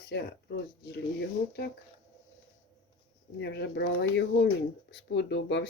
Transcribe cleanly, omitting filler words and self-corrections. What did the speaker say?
Я розділю його так. Я вже брала його, він сподобався.